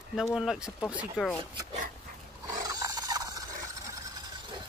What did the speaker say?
No one likes a bossy girl.